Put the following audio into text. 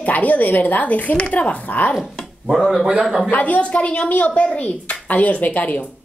Becario, de verdad, déjeme trabajar. Bueno, le voy a cambiar. Adiós, cariño mío, Perry. Adiós, becario.